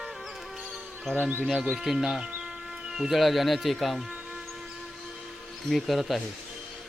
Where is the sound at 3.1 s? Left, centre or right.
Centre.